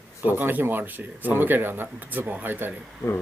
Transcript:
そう履かん日もあるし、寒ければズボン履いたり。うん。